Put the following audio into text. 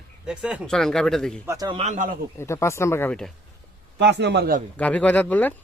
দেখছেন? চলেন গাভিটা দেখি। বাচ্চার মান ভালো খুব। এটা 5 নাম্বার গাভিটা। 5 নাম্বার গাভি। গাভি কয় দাঁত বললেন?